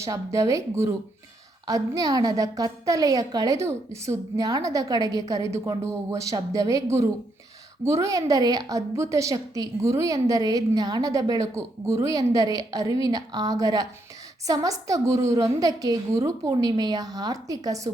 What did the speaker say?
ಶಬ್ದವೇ ಗುರು. ಅಜ್ಞಾನದ ಕತ್ತಲೆಯ ಕಳೆದು ಸುಜ್ಞಾನದ ಕಡೆಗೆ ಕರೆದುಕೊಂಡು ಹೋಗುವ ಶಬ್ದವೇ ಗುರು. ಗುರು ಎಂದರೆ ಅದ್ಭುತ ಶಕ್ತಿ, ಗುರು ಎಂದರೆ ಜ್ಞಾನದ ಬೆಳಕು, ಗುರು ಎಂದರೆ ಅರಿವಿನ ಆಗರ. ಸಮಸ್ತ ಗುರು ವೃಂದಕ್ಕೆ ಗುರು ಪೂರ್ಣಿಮೆಯ ಹಾರ್ದಿಕ.